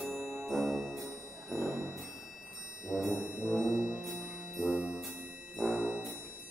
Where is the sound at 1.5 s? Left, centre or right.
Left.